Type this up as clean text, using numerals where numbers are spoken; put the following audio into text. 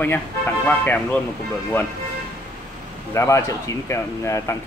Nhá, tặng các bác kèm luôn một cục đổi nguồn. Giá 3,9 triệu kèm, tặng.